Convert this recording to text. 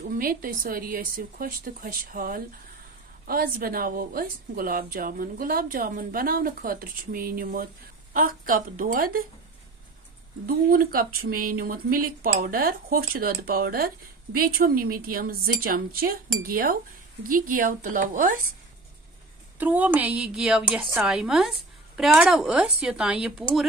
اُمید تُہۍ سٲری ٲسِو خۄش تہٕ خۄشحال۔ آز بناوو أسۍ گُلاب جامُن۔ گُلاب جامُن بناونہٕ خٲطرٕ چھُ مےٚ نیُمُت 1 کپ دۄد، 2 کپ چھُ مےٚ نیُمُت مِلک پاوڈر، ہوٚچھ دۄدٕ پاوڈر، بیٚیہِ چھُم نِمٕتۍ یِم 2 چمچہٕ گٮ۪و۔ یہِ گٮ۪و تُلو أسۍ۔ ترٛوو مےٚ یہِ گٮ۪و یَتھ تایہِ منٛز، پرٛارو أسۍ یوٚتام یہِ پوٗرٕ۔